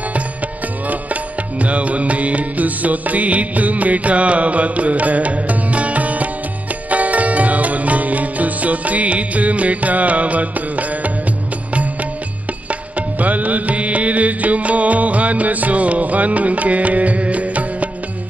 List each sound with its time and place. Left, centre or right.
1.6 s music: right
13.2 s music: right